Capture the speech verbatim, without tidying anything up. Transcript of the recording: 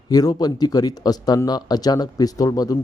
हिरोपंती करीत असताना अचानक पिस्तूलमधून.